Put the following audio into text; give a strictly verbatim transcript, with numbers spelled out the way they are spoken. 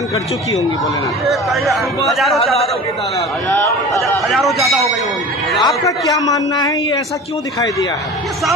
कर चुकी होंगी भोलेनाथ? हजारों हजारों की तादाद, हजारों ज्यादा हो गई होंगी। आपका क्या मानना है, ये ऐसा क्यों दिखाई दिया है? ये।